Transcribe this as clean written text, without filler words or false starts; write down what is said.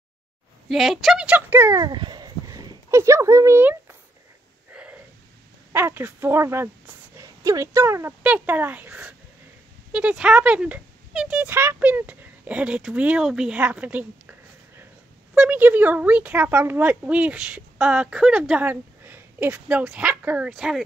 The Chubby Chunker! Hello, humans! After 4 months, the return of Beta Life. It has happened! It has happened! And it will be happening. Let me give you a recap on what we could have done if those hackers hadn't.